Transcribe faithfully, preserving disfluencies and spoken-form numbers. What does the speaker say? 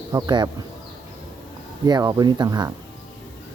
เพราะแกบ แยกออกไปนี้ต่างหาก